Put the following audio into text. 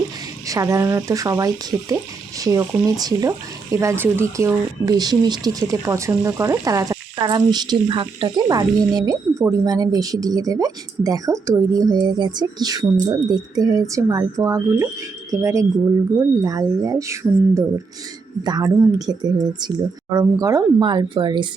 সাধারণত সবাই খেতে সেরকমই ছিল। এবার যদি কেউ বেশি মিষ্টি খেতে পছন্দ করে তারা তারা মিষ্টির ভাগটাকে বাড়িয়ে নেবে, পরিমাণে বেশি দিয়ে দেবে। দেখো তৈরি হয়ে গেছে, কি সুন্দর দেখতে হয়েছে মালপোয়াগুলো, একেবারে গোল গোল লাল লাল সুন্দর, দারুণ খেতে হয়েছিল। গরম গরম মালপোয়া রেসিপি।